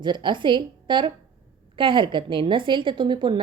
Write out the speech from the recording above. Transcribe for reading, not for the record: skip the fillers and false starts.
जर असेल तर काय हरकत नाही, नसेल तर तुम्ही पुन्हा.